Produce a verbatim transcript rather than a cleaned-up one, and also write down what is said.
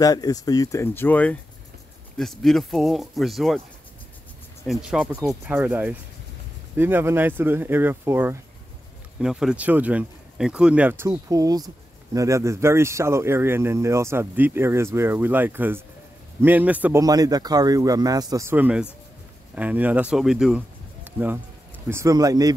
That is for you to enjoy this beautiful resort in tropical paradise. They even have a nice little area for, you know, for the children, including they have two pools. You know, they have this very shallow area, and then they also have deep areas where we like, because me and Mister Bomani Dakari, we are master swimmers, and you know, that's what we do. You know, we swim like Navy.